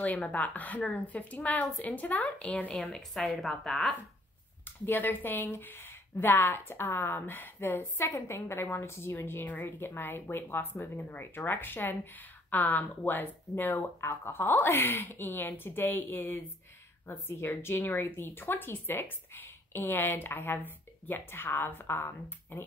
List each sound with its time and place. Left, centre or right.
0.0 s a woman's voice: left; by 3.9 s centre
4.8 s speech: left